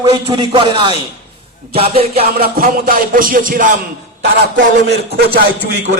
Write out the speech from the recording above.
এই চুরি করে নাই, যাদেরকে আমরা ক্ষমতায় বসিয়েছিলাম তারা কলমের খোঁচায় চুরি করে।